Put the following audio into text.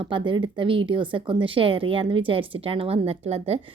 അപ്പോൾ അതെടുത്ത വീഡിയോസൊക്കെ ഒന്ന് ഷെയർ ചെയ്യാമെന്ന് വിചാരിച്ചിട്ടാണ് വന്നിട്ടുള്ളത്.